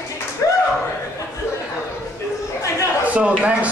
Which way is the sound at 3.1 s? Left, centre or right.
Right.